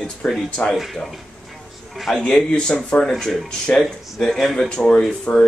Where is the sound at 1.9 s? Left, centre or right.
Centre.